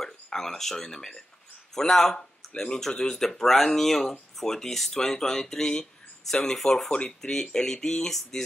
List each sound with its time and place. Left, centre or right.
0.0 s a sound: centre
0.7 s speech: centre
6.9 s speech: left
7.2 s speech: centre